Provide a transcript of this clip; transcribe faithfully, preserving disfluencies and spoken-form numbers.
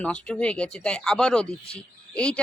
নষ্ট হয়ে গেছে, তাই আবারও দিচ্ছি। এইটা।